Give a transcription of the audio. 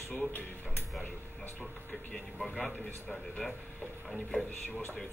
Высоты, и там даже настолько, какие они богатыми стали, да, они прежде всего остаются.